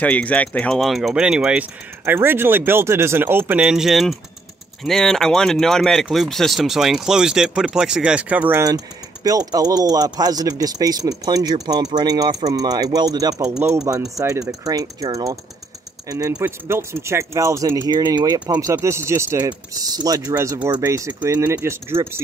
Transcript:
Tell you exactly how long ago, but anyways, I originally built it as an open engine, and then I wanted an automatic lube system, so I enclosed it, put a plexiglass cover on, built a little positive displacement plunger pump running off from, I welded up a lobe on the side of the crank journal, and then built some check valves into here, and anyway, it pumps up. This is just a sludge reservoir, basically, and then it just drips.